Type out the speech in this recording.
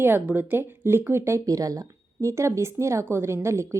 ಆಗಿಬಿಡುತ್ತೆ, liquid type ಇರಲ್ಲ. ಈ ಥರ ಬಿಸಿನೀರು ಹಾಕೋದ್ರಿಂದ ಲಿಕ್ವಿಡ್.